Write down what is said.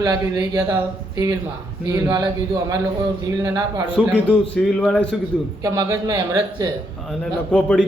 લાગ્યું, લઈ ગયા હતા સિવિલમાં. સિવિલવાળા કીધું, અમારે લોકો સિવિલને ના પાડ્યું. શું કીધું સિવિલ વાળાએ? શું કીધું? કે મગજમાં હેમરેજ છે. અને લકવો પડી.